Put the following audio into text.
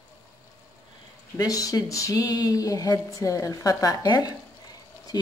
باش تجي هاد الفطائر.